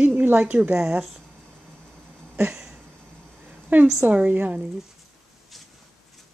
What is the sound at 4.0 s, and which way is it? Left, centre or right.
Speech, right.